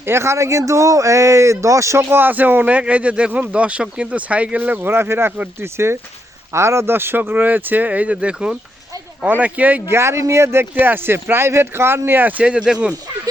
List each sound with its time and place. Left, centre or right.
0.0 s speech: right
9.9 s speech: right; by 12.9 s centre